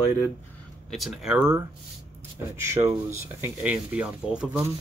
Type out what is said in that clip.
It's an error, and it shows, I think, A and B on both of them.